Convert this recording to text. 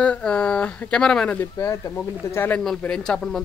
Cameraman ದಿಪ್ಪೆ ಮೊಗಲಿತ challenge ಮಲ್ಪೆರೆ ಎಂಚಾಪನ್.